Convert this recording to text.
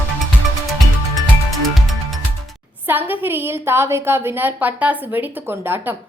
சங்ககிரியில் தவெகவினர் பட்டாசு வெடித்து கொண்டாட்டம்.